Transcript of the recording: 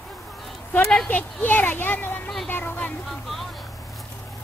Solo el que quiera, ya no vamos a andar rogando.